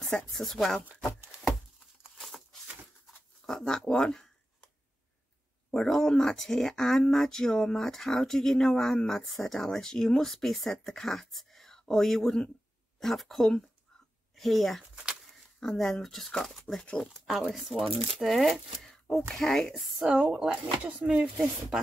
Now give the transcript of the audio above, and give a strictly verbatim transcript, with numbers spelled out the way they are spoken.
Sets as well. Got that one. We're all mad here. I'm mad, you're mad. How do you know I'm mad, said Alice. You must be, said the cat, or you wouldn't have come here. And then we've just got little Alice ones there. Okay, so let me just move this back.